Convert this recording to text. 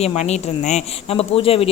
பண்ணிகிட்டு இருந்தேன். நம்ம பூஜை வீடியோ.